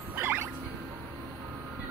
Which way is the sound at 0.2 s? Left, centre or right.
Right.